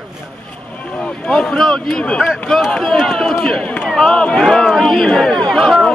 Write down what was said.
Obronimy Konstytucję! Obronimy!